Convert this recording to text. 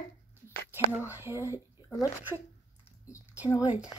Candlehead, electric Candlehead.